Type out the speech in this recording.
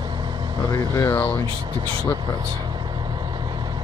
Arī reāli viņš te tiks šlepēts.